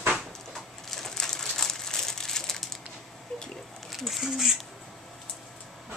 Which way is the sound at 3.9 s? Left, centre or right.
Centre.